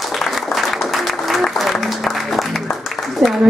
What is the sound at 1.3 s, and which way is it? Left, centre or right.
Applause, centre.